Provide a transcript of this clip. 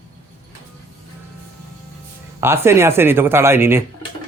আসেনি আসেনি, তোকে তাড়াইনি নে।